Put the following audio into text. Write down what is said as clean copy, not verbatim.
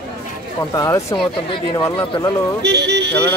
కొంత ఆలస్యం అవుతుంది. దీనివల్ల పిల్లలు వెళ్ళడానికి.